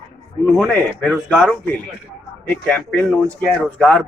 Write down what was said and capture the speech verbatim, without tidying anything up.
उन्होंने बेरोजगारों के लिए एक कैंपेन लॉन्च किया है, रोजगार।